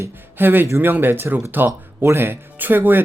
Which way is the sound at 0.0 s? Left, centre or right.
Right.